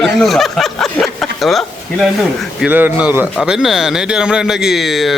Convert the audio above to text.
எவ்வளோ? Kilo 800. Kilo 800 ரூபா. அப்போ என்ன நேற்று நம்மள இன்றைக்கு?